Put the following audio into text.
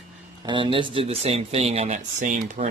And then this did the same thing on that same printer.